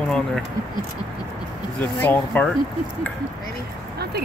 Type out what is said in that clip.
On there? Is it falling apart? Maybe. I don't think.